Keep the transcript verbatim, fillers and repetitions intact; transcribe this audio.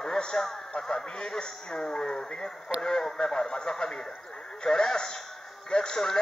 Lúcia, a Tamires e o menino que falhou a memória, mas a família. Tio Oreste, quer que o senhor